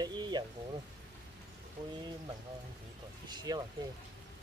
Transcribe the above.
Ib yam nkaus na, ua ib meem no ntxiv kom siab siab mas thiaj.